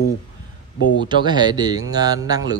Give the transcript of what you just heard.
bù cho cái hệ điện năng lượng.